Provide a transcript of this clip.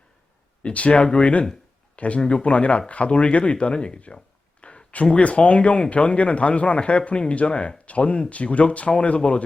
이 지하교회는 개신교뿐 아니라 가톨릭에도 있다는 얘기죠. 중국의 성경 변개는 단순한 해프닝 이전에 전 지구적 차원에서 벌어진